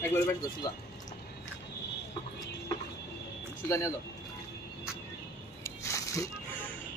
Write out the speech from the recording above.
একবারে বেশ সোজা সোজা নিয়ে যাও।